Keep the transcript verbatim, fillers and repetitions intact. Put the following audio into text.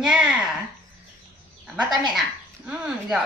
Nha. Bắt tay mẹ nào. Ừ, giỏi.